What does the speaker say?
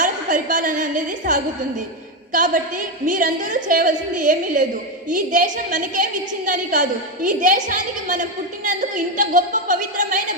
భారత పరిపాలన అనేది సాగుతుంది. కాబట్టి మీరందరూ చేయవలసింది ఏమీ లేదు. ఈ దేశం మనకేమి ఇచ్చిందని కాదు, ఈ దేశానికి మనం పుట్టినందుకు ఇంత గొప్ప పవిత్రమైన.